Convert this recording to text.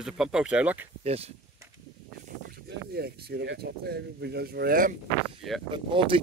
There's a pump house there, look. Yes. Yeah, you can see it up the top there. Everybody knows where I am. Yeah. But multi.